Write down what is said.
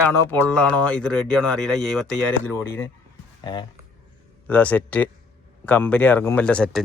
ആണോ പൊള്ളാണോ ഇത് റെഡിയാണോ അറിയില്ല. 75,000 ഇതിൽ ഓടീന്. ഇതാ സെറ്റ് കമ്പനി ഇറങ്ങുമ്പോൾ സെറ്റ്.